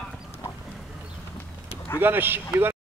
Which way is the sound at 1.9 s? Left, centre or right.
Right.